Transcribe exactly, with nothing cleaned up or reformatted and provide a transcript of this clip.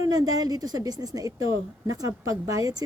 Na dahil dito sa business na ito, nakapagbayad sila.